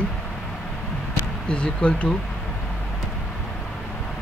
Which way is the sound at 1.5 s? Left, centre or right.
Left.